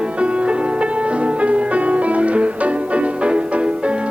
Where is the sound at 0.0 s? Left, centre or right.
Right.